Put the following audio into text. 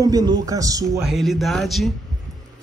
Combinou com a sua realidade.